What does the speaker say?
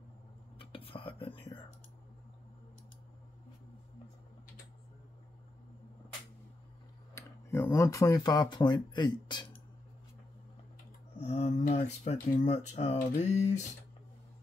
Put the 5 in here. You got 125.8. I'm not expecting much out of these.